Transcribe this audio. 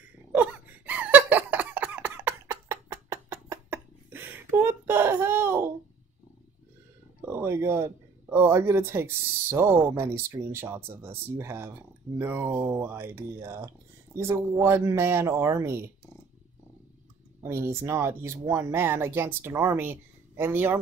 What the hell? Oh my god. Oh, I'm gonna take so many screenshots of this. You have no idea. He's a one-man army. I mean, he's not. He's one man against an army, and the army.